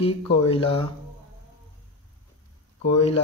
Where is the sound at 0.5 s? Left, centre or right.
Centre.